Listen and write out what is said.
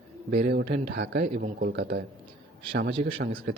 বেড়ে ওঠেন ঢাকায় এবং কলকাতায়। সামাজিক ও সাংস্কৃতিক।